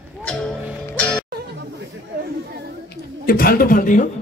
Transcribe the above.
यो फाल्टु फाल्टु हो।